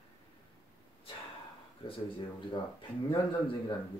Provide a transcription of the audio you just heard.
자, 그래서 이제 우리가 백년전쟁이라는 게.